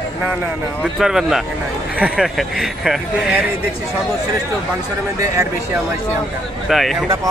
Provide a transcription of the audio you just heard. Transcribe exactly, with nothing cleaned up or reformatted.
না না না, দিতে পারবেন না। কিন্তু এর এই দেখছি সর্বশ্রেষ্ঠ বানেশ্বরের মধ্যে এর বেশি আম আসছে আমটা। তাই? আমরা।